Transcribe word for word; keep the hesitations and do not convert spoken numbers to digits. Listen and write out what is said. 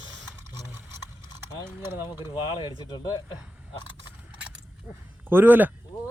അങ്ങനെ നമുക്കൊരു വാള അടിച്ചിട്ടുണ്ട്. കോരുവല.